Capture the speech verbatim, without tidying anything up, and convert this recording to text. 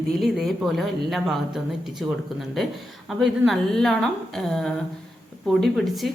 രീതിയിൽ ഇതേപോലെ എല്ലാ ഭാഗത്തും ഒന്ന് ഇറ്റിച്ച് കൊടുക്കുന്നുണ്ട്. അപ്പോൾ ഇത് നല്ലോണം പൊടി പിടിച്ച്.